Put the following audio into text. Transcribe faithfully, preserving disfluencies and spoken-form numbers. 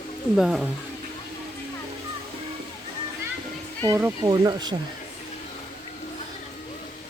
Diba, oh. Puro puno siya.